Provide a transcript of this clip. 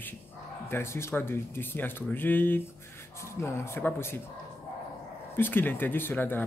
Dans cette histoire de signes astrologiques, non, c'est pas possible. Puisqu'il interdit cela dans la